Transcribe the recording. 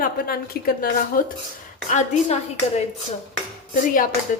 आपण आणखी करणार आहोत, आधी नाही करायचं. तर या पद्धतीने.